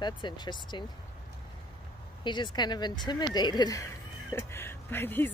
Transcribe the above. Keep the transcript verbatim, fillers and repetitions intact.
That's interesting. He's just kind of intimidated by these.